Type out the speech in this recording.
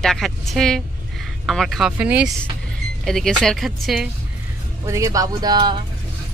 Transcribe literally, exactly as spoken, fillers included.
এটা খাচ্ছে, আমার খাওয়া ফিনিশ। এদিকে স্যার খাচ্ছে, ওদিকে বাবুদা।